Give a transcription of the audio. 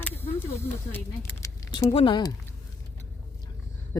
35분 도착이네. 충분해.